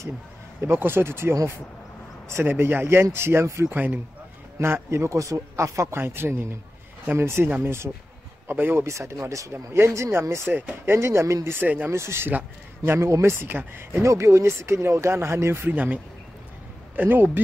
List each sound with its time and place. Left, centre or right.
0.6 s speech: right
2.4 s speech: right
3.7 s speech: right
4.6 s speech: right
5.9 s speech: right
8.8 s speech: right
9.5 s speech: right
11.6 s speech: right
11.9 s speech: right
14.0 s speech: right
15.7 s speech: right